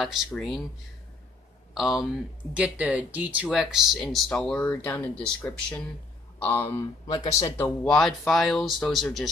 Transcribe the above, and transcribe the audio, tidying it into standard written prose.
Black screen. Get the D2X installer down in the description. Like I said, the WAD files, those are just